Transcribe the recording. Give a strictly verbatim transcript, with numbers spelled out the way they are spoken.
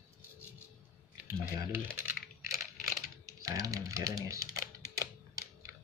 Masih ada loh. Sayang nih, masih ada nih guys.